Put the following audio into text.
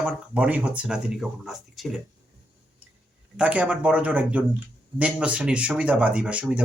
আমার মনেই হচ্ছে না তিনি কখনো নাস্তিক ছিলেন। তাকে আমার বড়জোর একজন নিম্ন শ্রেণীর সুবিধাবাদী বা সুবিধা।